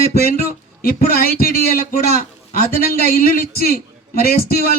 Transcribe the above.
అయిపోయినరు. ఇప్పుడు ఐటీడీఏలకు కూడా అదనంగా ఇల్లులు ఇచ్చి మరి ఎస్టీ వాళ్ళు.